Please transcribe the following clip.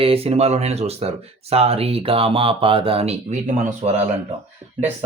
ఏ సినిమాలోనైనా చూస్తారు. సా రి గా మా పాద అని, వీటిని మనం స్వరాలు అంటాం. అంటే.